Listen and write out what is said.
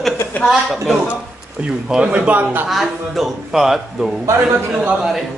Hotdog. Ayun, hot May bata. Hotdog. Hotdog. Pare, matino ka, pare.